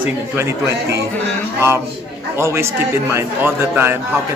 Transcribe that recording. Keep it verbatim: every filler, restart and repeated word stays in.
In twenty twenty, um, always keep in mind all the time, how can